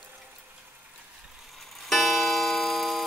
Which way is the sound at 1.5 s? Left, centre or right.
Centre.